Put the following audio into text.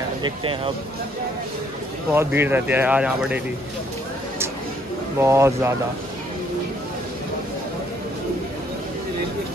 देखते हैं अब। बहुत भीड़ रहती है यार यहाँ पर डेली, बहुत ज़्यादा।